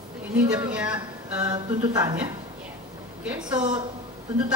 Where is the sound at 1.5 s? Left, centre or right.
Centre.